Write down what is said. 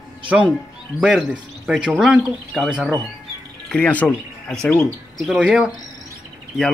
Son verdes, pecho blanco, cabeza roja. Crían solo, al seguro. Tú te los llevas y a